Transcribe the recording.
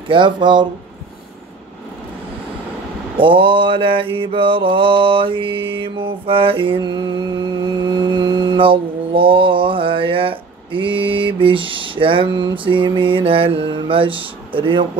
كفر. قال إبراهيم فإن الله يأتي بالشمس من المشرق.